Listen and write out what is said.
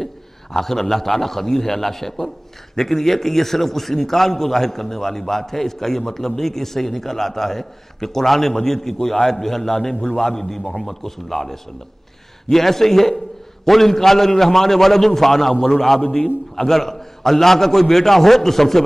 आखिर अल्लाह ताला क़दीर है अल्लाह शय पर। लेकिन यह कि ये सिर्फ उस इम्कान को ज़ाहिर करने वाली बात है, इसका ये मतलब नहीं कि इससे ये निकल आता है कि कुरान मजीद की कोई आयत जो है अल्लाह ने भुलवा भी दी मोहम्मद को सल्लल्लाहु अलैहि वसल्लम। ये ऐसे ही है, कुल इन कान लिर्रहमान वलदुन फ़अना अव्वलुल आबिदीन, अगर अल्लाह का कोई बेटा हो तो सबसे।